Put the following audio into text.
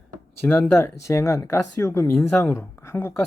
지난달 시행한 가스요금 인상으로 한국가스.